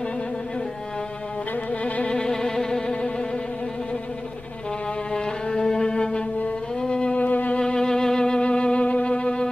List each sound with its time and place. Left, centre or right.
1.7 s music: left
2.1 s music: centre
5.1 s music: centre
7.2 s music: left
7.5 s violin: left